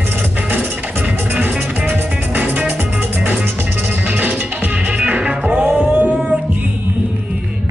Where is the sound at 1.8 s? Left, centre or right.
Right.